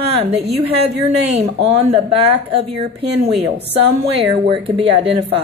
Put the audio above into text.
That you have your name on the back of your pinwheel, somewhere where it can be identified.